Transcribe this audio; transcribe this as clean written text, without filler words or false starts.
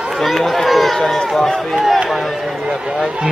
So you don't think the Chinese philosophy final is going to be that bad?